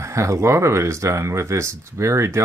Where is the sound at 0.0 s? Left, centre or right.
Right.